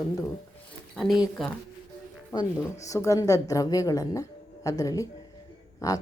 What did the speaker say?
ಒಂದು ಅನೇಕ ಒಂದು ಸುಗಂಧ ದ್ರವ್ಯಗಳನ್ನು ಅದರಲ್ಲಿ.